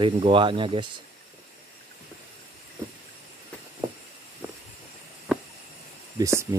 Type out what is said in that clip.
Goanya guys. Bismillah.